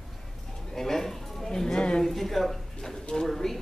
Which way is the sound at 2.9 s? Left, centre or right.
Centre.